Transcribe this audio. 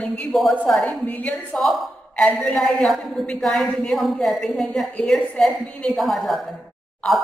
बनेंगी बहुत सारी millions of alveoli या फिर कुपिकाएं जिन्हें हम कहते हैं, या एयर सैक भी इन्हें कहा जाता है। आप।